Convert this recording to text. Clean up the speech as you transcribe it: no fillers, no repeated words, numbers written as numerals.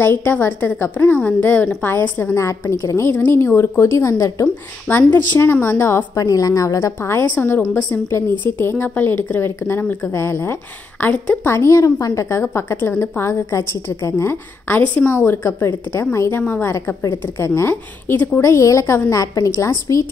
லைட்டாக வறுத்ததுக்கப்புறம் நான் வந்து பாயாசத்தில் வந்து ஆட் பண்ணிக்கிறேங்க. இது வந்து இனி ஒரு கொதி வந்துடட்டும். வந்துருச்சுன்னா நம்ம வந்து ஆஃப் பண்ணிடலாங்க, அவ்வளோதான். பாயாசம் வந்து ரொம்ப simple and easy. தேங்காய் பால் எடுக்கிற வரைக்கும் தான் நம்மளுக்கு வேலை. அடுத்து பணியாரம் பண்ணுறதுக்காக பக்கத்தில் வந்து பாகு காய்ச்சிட்டு இருக்கேங்க. அரிசி மாவு ஒரு கப் எடுத்துட்டேன், மைதா மாவு அரை கப் எடுத்துருக்கேங்க. இது கூட ஏலக்காய் வந்து ஆட் பண்ணிக்கலாம். ஸ்வீட்.